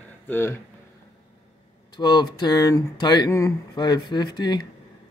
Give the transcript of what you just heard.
The 12 turn Titan 550.